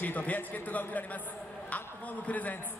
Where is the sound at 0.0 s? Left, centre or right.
Left.